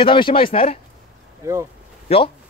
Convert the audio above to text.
Je tam ještě Meissner? Jo. Jo?